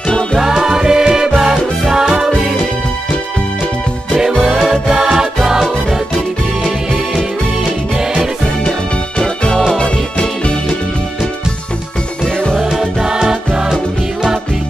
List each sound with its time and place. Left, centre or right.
0.4 s music: centre
4.6 s music: centre
7.6 s music: centre
12.5 s music: centre